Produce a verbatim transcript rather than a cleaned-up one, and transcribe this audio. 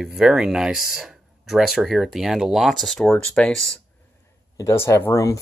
A very nice dresser here at the end, lots of storage space. It does have room